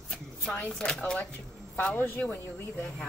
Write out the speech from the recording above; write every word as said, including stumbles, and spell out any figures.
Trying to electric follows you when you leave the house.